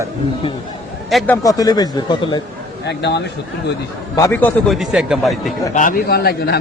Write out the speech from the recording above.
একদম কত লে বেচবে? কত লে? একদম আমি 70 করে দিছি। ভাবি কত কই দিছে একদম বাড়ি থেকে? ভাবি কোন লাগবে না।